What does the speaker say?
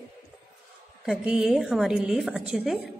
ताकि ये हमारी लीफ अच्छे से।